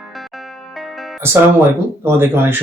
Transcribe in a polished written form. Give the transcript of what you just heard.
আসসালামু আলাইকুম, তোমাদেরকে অনেক।